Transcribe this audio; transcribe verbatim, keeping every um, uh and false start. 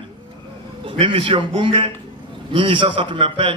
Mimi sio mbunge, nyinyi sasa tumepea.